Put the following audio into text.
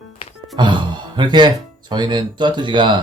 이렇게 저희는 뚜아뚜지가.